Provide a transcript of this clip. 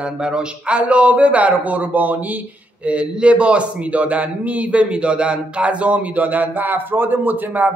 براش علاوه بر قربانی لباس می‌دادن، میوه می‌دادن، غذا می‌دادن و افراد متمول.